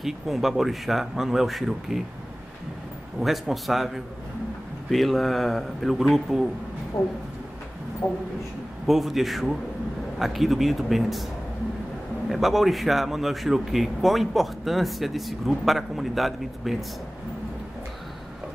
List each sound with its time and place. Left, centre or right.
0.0 s a man's voice: centre
3.2 s a man's voice: centre
7.0 s speech: left
8.8 s a man's voice: centre
12.3 s a man's voice: centre